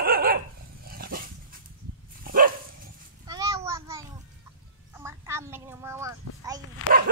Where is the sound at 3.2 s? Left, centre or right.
Centre.